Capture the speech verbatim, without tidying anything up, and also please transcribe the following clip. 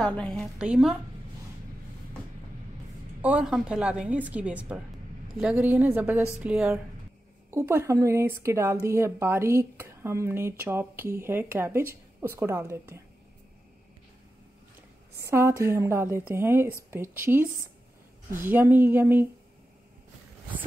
डाल रहे हैं कीमा और हम फैला देंगे इसकी बेस पर। लग रही है ना ज़बरदस्त लेयर। ऊपर हमने इसके डाल दी है बारीक हमने चॉप की है कैबेज, उसको डाल देते हैं। साथ ही हम डाल देते हैं इस पे चीज़, यमी यमी।